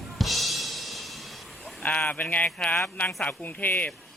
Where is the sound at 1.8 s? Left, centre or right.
Left.